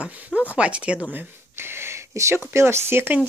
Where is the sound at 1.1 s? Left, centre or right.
Right.